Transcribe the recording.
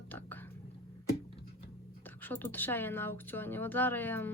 Так. Так, що тут ще є на аукціоні? От зараз я.